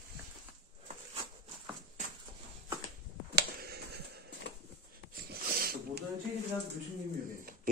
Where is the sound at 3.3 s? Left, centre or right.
Right.